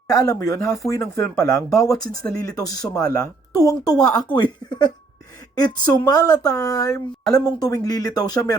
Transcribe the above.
Kaya alam mo yun, halfway ng film pa lang, bawat scenes nalilitaw si Sumala, tuwang-tuwa ako eh. It's Sumala time! Alam mong tuwing lilitaw siya, meron